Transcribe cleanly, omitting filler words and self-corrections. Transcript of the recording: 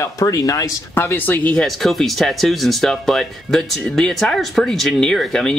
Out pretty nice. Obviously, he has Kofi's tattoos and stuff, but the attire's pretty generic. I mean,